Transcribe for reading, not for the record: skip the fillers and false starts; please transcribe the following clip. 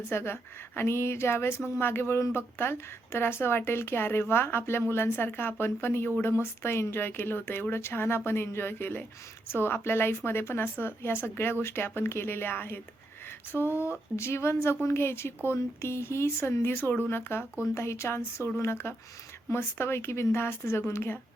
जगा. आणि ज्यावेळेस मग मागे वळून बघताल तर असं वाटेल की अरे वा, आपल्या मुलांसारखं आपण पण एवढं मस्त एन्जॉय केलं होतं, एवढं छान आपण एन्जॉय केलं आहे. सो आपल्या लाईफमध्ये पण असं ह्या सगळ्या गोष्टी आपण केलेल्या आहेत. सो जीवन जगून घ्यायची कोणतीही संधी सोडू नका, कोणताही चान्स सोडू नका, मस्तपैकी बिनधास्त जगून घ्या.